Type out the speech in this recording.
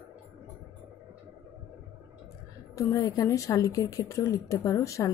তোমরা এখানে শালিকের ক্ষেত্রেও লিখতে পারো।